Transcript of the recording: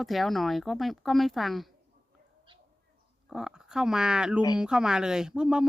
แถวหน่อยก็ไม่ฟัง ก็เข้ามาลุมเข้ามาเลยบึ้มบั้ม